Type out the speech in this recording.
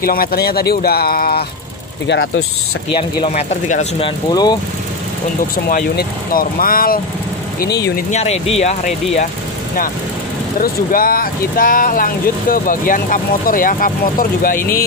Kilometernya tadi udah 300 sekian kilometer, 390. Untuk semua unit normal. Ini unitnya ready ya, ready ya. Nah, terus juga kita lanjut ke bagian kap motor ya. Kap motor juga ini.